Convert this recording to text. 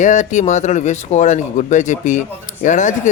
ART మాత్రలు వేసుకోవడానికి good bye చెప్పి ఏడాదికి.